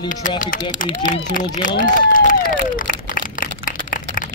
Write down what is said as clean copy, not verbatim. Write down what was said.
New Traffic Deputy James Earl Jones.